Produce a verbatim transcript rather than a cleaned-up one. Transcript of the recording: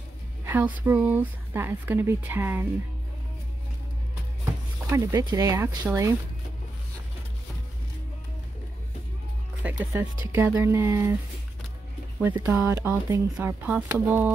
House rules, that is gonna be ten. Quite a bit today, actually. Looks like it says togetherness. With God, all things are possible.